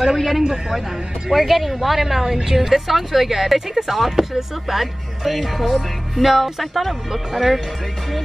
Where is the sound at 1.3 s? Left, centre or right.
Centre.